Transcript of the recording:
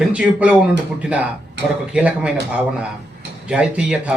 French విప్లవం నుండి పుట్టిన మరొక కీలకమైన భావన జాతీయత.